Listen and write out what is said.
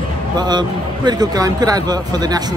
But really good game, good advert for the National